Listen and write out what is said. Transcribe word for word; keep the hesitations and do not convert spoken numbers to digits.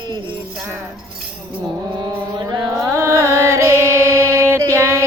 મોર રે ત્યાં.